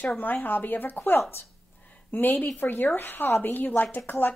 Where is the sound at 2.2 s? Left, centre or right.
Left.